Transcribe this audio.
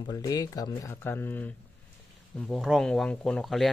Beli, kami akan memborong uang kuno kalian.